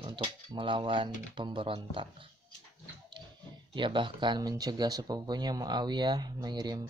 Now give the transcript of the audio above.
untuk melawan pemberontak. Ia bahkan mencegah sepupunya Muawiyah mengirim